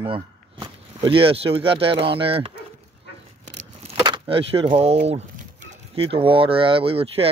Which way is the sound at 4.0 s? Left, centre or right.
Centre.